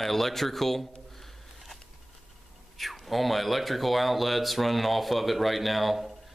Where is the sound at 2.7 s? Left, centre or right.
Centre.